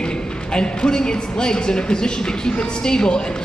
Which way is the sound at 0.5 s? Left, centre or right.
Centre.